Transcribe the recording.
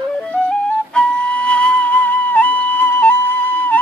(no speech)